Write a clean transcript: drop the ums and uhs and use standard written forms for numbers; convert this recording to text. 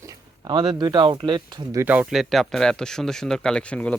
আমাদের দুইটা আউটলেটে আপনারা এত সুন্দর সুন্দর কালেকশনগুলো।